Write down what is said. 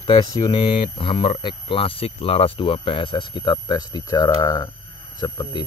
Tes unit Hummer X Classic laras 2 PSS, kita tes di jarak seperti